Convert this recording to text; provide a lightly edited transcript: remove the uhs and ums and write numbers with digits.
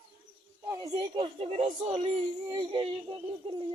আমি যে কষ্ট করে চলি, এই।